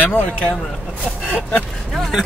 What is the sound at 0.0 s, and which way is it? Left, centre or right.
Speech, left.